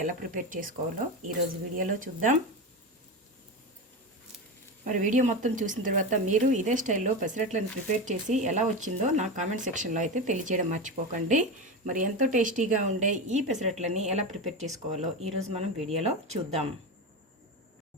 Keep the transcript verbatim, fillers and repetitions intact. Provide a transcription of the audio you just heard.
ఎలా ప్రిపేర్ చేసుకోవాలో ఈరోజు వీడియోలో చూద్దాం. మరి వీడియో మొత్తం చూసిన తర్వాత మీరు ఇదే స్టైల్లో పెసరట్లను ప్రిపేర్ చేసి ఎలా వచ్చిందో నా కామెంట్ సెక్షన్లో అయితే తెలియచేయడం మర్చిపోకండి. మరి ఎంతో టేస్టీగా ఉండే ఈ పెసరట్లని ఎలా ప్రిపేర్ చేసుకోవాలో ఈరోజు మనం వీడియోలో చూద్దాం.